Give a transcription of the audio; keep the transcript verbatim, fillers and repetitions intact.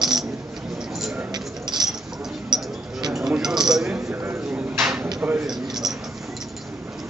Проверь.